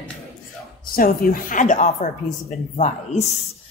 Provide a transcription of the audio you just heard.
So if you had to offer a piece of advice